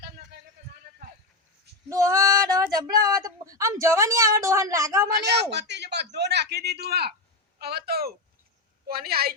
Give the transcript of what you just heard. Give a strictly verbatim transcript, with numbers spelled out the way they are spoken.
ડોહા ડોહા જબરા હવે તો આમ જવાની આવે ડોહાને લાગે મને એવું. પતિ જ બધું નાખી દીધું. હા, હવે તો કોની આઈ.